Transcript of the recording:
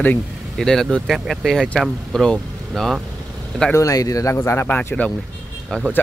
Đình thì đây là đôi tép ST200 Pro. Đó. Hiện tại đôi này thì đang có giá là 3 triệu đồng này. Đó, hỗ trợ.